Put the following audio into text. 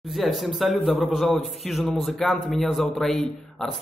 Друзья, всем салют, добро пожаловать в хижину музыканта. Меня зовут Раиль.